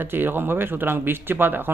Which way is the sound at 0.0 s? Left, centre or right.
Right.